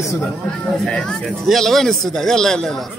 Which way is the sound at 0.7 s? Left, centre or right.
Centre.